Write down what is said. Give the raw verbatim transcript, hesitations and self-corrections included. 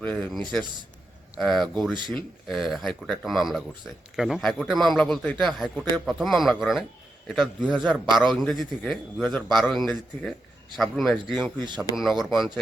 Mrs গৌরীশীল হাইকোর্টে একটা মামলা করছে। কেন? হাইকোর্টে মামলা বলতে এটা হাইকোর্টে প্রথম মামলা করে নাই, এটা দুই হাজার বারো ইংরেজি থেকে দুই হাজার বারো ইংরেজি থেকে সাবরুম এসডিএম অফিস, সাবরুম নগর পঞ্চায়েত।